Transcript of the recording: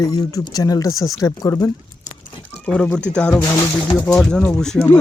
YouTube চ্যানেলটা subscribe করবেন। পরবর্তীতে আরও ভালো ভিডিও পাওয়ার জন্য অবশ্যই আমার।